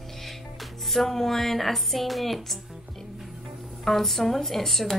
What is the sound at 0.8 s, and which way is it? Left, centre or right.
A woman's voice, centre.